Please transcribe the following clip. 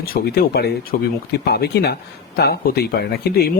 ছবিতে ওপারে ছবি মুক্তি পাবে কিনা তা হতেই পারে না। কিন্তু এই